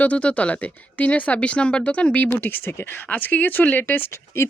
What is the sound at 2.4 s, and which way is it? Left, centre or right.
A woman's voice, left.